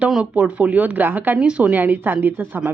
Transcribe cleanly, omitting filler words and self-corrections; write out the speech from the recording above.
गुंतवणूक पोर्टफोलिओत ग्राहकांनी सोने आणि चांदीचा समावेश.